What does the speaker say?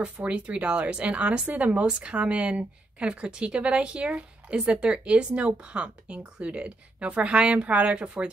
For $43. And honestly, the most common kind of critique of it I hear is that there is no pump included. Now for high-end product, a